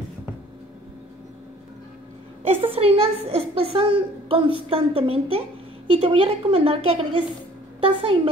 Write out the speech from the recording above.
Estas harinas espesan constantemente y te voy a recomendar que agregues taza y